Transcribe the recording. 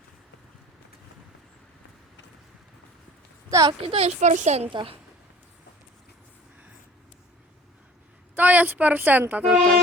Tak, i to jest Parsęta. To jest Parsęta tutaj.